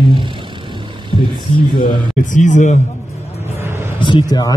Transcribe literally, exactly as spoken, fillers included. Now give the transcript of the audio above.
Präzise, präzise fliegt er an.